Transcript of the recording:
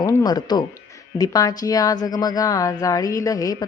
मरतो. दीपाचिया झगमगा जाळील हे.